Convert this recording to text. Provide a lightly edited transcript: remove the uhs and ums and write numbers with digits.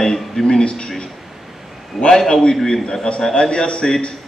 The ministry. Why are we doing that? As I earlier said,